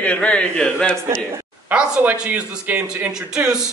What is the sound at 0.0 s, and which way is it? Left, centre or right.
Speech, centre.